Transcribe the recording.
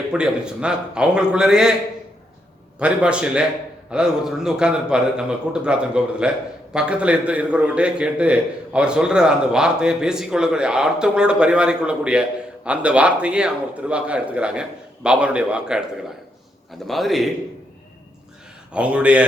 எப்படி அப்படின்னு சொன்னால், அவங்களுக்குள்ளேயே பரிபாஷையில், அதாவது ஒருத்தர் வந்து உட்கார்ந்துருப்பார் நம்ம கூட்டு பிரார்த்தனை கோபுரத்தில், பக்கத்தில் இருக்கிறவர்கிட்டே கேட்டு அவர் சொல்கிற அந்த வார்த்தையை பேசிக்கொள்ளக்கூடிய, அடுத்தவங்களோட பரிமாறிக்கொள்ளக்கூடிய அந்த வார்த்தையே அவங்க ஒரு திருவாக்காக எடுத்துக்கிறாங்க, பாபானுடைய வாக்காக எடுத்துக்கிறாங்க. அந்த மாதிரி அவங்களுடைய.